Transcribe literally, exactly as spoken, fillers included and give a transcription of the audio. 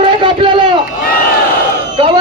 आहे का आपल्याला? गावात.